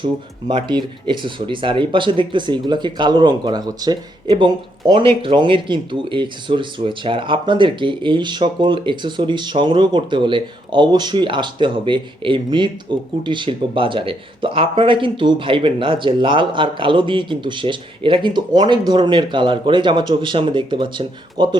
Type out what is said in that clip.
মাটির অ্যাক্সেসরিজ। আর এই পাশে দেখতেছি এইগুলাকে কালো রং করা হচ্ছে এবং অনেক রঙের কিন্তু এই অ্যাক্সেসরিজ রয়েছে। আর আপনাদেরকে এই সকল অ্যাক্সেসরিজ সংগ্রহ করতে হলে অবশ্যই আসতে হবে এই মৃৎ ও কুটির শিল্প বাজারে। তো আপনারা কিন্তু ভাইবেন না যে লাল আর কালো দিয়ে কিন্তু শেষ, এরা কিন্তু অনেক ধরনের কালার করে। যে আমার চোখের সামনে দেখতে পাচ্ছেন কত।